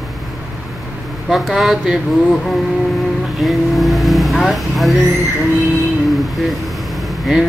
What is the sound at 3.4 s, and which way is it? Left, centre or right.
Speech, centre.